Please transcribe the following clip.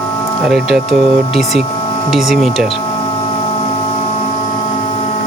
আর এটা তো DC metre.